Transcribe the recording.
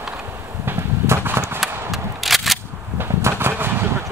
При этом еще хочу